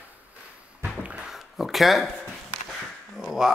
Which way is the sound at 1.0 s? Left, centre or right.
Centre.